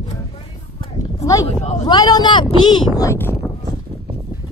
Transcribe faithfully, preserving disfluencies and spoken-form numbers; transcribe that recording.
Like, right on that beam, like.